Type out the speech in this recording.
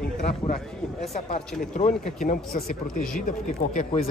Entrar por aqui, essa é a parte eletrônica que não precisa ser protegida, porque qualquer coisa